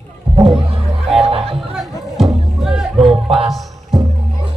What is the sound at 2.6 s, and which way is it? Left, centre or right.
Music, centre.